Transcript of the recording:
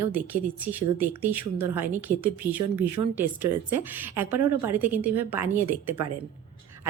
দেখিয়ে দিচ্ছি, শুধু দেখতেই সুন্দর হয়নি, খেতে ভীষণ ভীষণ টেস্ট হয়েছে। একবার হলো বাড়িতে কিন্তু এভাবে বানিয়ে দেখতে পারেন। আর